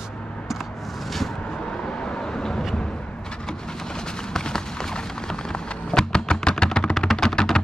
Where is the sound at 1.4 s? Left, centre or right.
Centre.